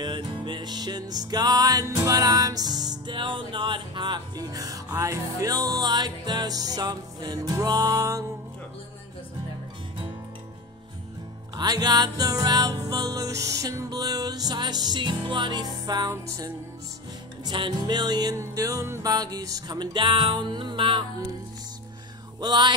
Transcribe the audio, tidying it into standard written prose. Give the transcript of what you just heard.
Ammunition's gone, but I'm still not happy. I feel like there's something wrong. Blue Moon goes with everything. I got the revolution blues, I see bloody fountains and 10 million dune buggies coming down the mountains. Well, I